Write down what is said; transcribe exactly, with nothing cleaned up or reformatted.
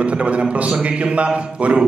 ദൈവത്തിന്റെ വചനം പ്രസംഗിക്കുന്ന ഒരു.